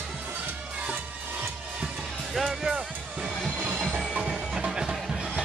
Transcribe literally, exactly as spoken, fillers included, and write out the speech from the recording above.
Gracias.